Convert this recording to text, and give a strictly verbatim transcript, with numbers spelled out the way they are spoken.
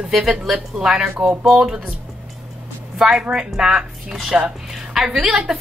Vivid Lip Liner Go Bold with this vibrant matte fuchsia. I really like the